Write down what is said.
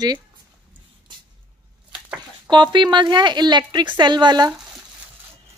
जी। Coffee mug है electric cell वाला।